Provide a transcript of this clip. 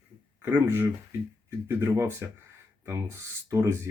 Кремль же підривався там 100 разів.